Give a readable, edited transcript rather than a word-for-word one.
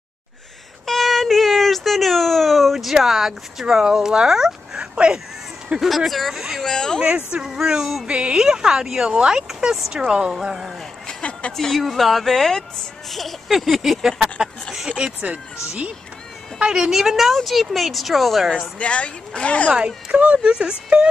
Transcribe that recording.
And here's the new jog stroller with Observe, if you will. Miss Ruby. How do you like the stroller? Do you love it? Yes. It's a Jeep. I didn't even know Jeep made strollers. Well, now you know. Oh my God, this is